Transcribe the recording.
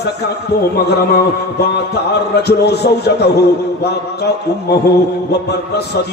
যাকাতু মাগরামা ওয়া তার রাজুলু যাওজাতাহু ওয়া উম্মুহু ওয়া বাররা।